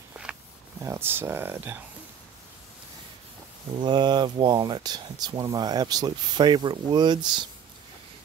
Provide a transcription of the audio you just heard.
Outside. Love walnut. It's one of my absolute favorite woods.